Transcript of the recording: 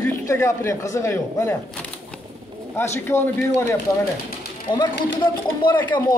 YouTube'da gapiring, qizig'i yo'q. Mana. Ana shu ikkovini berib yuboryapman mana. Ammo ko'tida tuxum bor ekan.